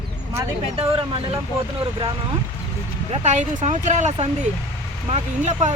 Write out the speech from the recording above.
మాది పెద్దవూర మండలం పోతునూరు గ్రామం. గత 5 సంవత్సరాల సంధి మాకు ఇండ్ల